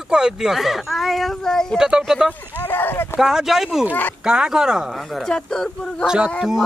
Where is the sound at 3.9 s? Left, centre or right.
Left.